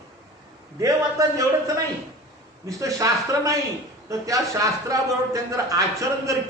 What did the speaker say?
देव आता एवढंच नाही, नुसतं शास्त्र नाही, तर त्या शास्त्राबरोबर त्यांनी जर आचरण जर.